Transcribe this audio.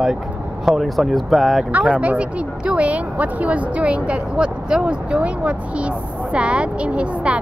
Holding Sonia's bag and camera. I was basically doing what he was doing, that what I was doing what he said in his stand.